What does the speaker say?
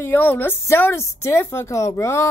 Yo, this sound is difficult, bro.